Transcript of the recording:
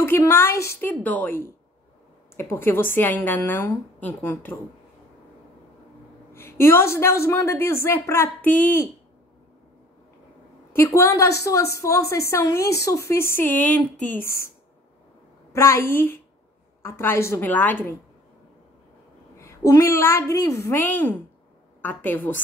O que mais te dói é porque você ainda não encontrou. E hoje Deus manda dizer para ti que quando as suas forças são insuficientes para ir atrás do milagre, o milagre vem até você.